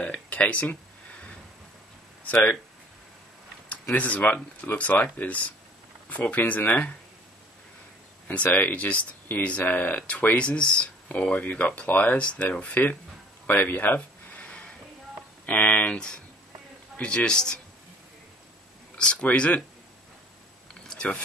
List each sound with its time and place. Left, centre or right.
0.0 s speech: left
3.6 s speech: centre
8.3 s speech: left
13.5 s a sound: left
15.4 s a man's voice: left
18.9 s a man's voice: centre
20.8 s a sound: centre